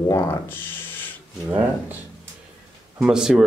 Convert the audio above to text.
Watch that. I'm gonna see where.